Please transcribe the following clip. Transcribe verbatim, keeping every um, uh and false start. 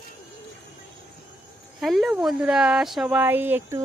Hello বন্ধুরা, সবাই একটু।